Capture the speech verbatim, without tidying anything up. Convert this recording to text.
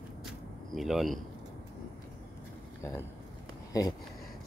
Melon. Yan.